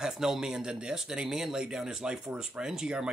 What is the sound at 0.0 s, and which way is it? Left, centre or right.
Speech, centre.